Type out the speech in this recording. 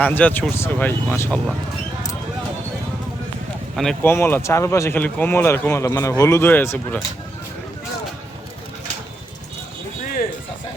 গাঞ্জা ছুটছে ভাই, মাশাআল্লাহ। মানে কমলা, চারপাশে খালি কমলা আর কমলা, মানে হলুদ হয়ে আছে পুরা।